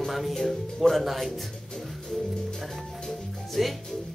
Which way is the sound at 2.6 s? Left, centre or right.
Centre.